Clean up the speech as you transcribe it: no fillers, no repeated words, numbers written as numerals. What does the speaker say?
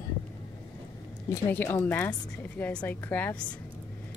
You can make your own masks if you guys like crafts.